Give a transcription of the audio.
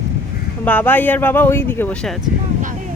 বাবা ইয়ার বাবা ওই দিকে বসে আছে।